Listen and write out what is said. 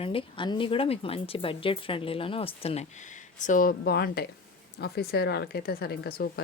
అండి, అన్నీ కూడా మీకు మంచి బడ్జెట్ ఫ్రెండ్లీలోనే వస్తున్నాయి. సో బాగుంటాయి. ఆఫీసర్ వాళ్ళకైతే అసలు ఇంకా సూపర్.